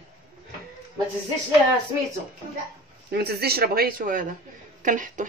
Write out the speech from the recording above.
ما تهزيش ليها سميتو. ما تهزيش، راه بغيتو هذا. كنحطو.